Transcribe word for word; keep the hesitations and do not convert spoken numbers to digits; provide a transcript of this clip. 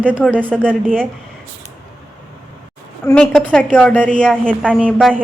थोडंसं गर्दी आहे. मेकअपसाठी ऑर्डरही आहेत आणि बाहेर.